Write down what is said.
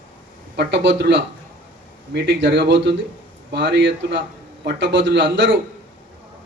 పట్టభద్రుల మీటింగ్ జరగబోతుంది. భారీ ఎత్తున పట్టభద్రులు అందరూ.